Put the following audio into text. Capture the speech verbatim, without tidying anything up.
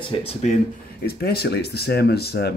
It to being, it's basically, it's the same as um,